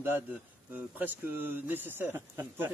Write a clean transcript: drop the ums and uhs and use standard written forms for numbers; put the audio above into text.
Presque nécessaire.